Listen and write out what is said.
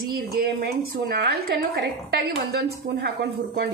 ಜೀರಿಗೆ, ಮೆಣಸು ನಾಲ್ಕನ್ನು ಕರೆಕ್ಟಾಗಿ ಒಂದೊಂದು ಸ್ಪೂನ್ ಹಾಕೊಂಡು ಹುರ್ಕೊಂಡು.